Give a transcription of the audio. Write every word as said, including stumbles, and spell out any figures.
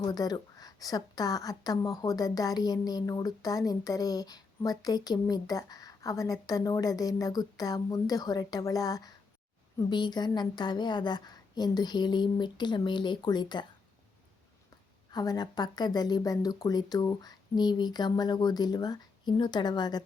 ಹೋದರು. ಸಪ್ತ ಅತ್ತಮ್ಮ ಹೋದ ದಾರಿಯನ್ನೇ ನೋಡುತ್ತಾ ನಿಂತರೆ ಮತ್ತೆ ಕೆಮ್ಮಿದ್ದ. ಅವನತ್ತ ನೋಡದೆ ನಗುತ್ತಾ ಮುಂದೆ ಹೊರಟವಳ ಬೀಗ ನಂತಾವೇ ಅದ ಎಂದು ಹೇಳಿ ಮೆಟ್ಟಿಲ ಮೇಲೆ ಕುಳಿತ. ಅವನ ಪಕ್ಕದಲ್ಲಿ ಬಂದು ಕುಳಿತು, ನೀವೀಗ ಮಲಗೋದಿಲ್ವಾ, ಇನ್ನೂ ತಡವಾಗತ್ತೆ.